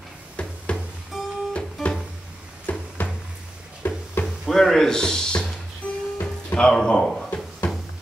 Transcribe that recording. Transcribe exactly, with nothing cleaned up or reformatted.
Where is our home?